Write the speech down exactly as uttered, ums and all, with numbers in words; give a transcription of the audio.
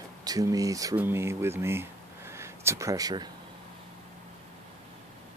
To me, through me, with me. It's a pressure.